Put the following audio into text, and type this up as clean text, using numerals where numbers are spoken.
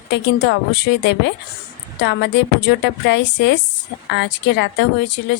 কিন্তু অবশ্যই দেবে। তো আমাদের পুজোটা প্রায় শেষ। আজকে রাতে হয়েছিল।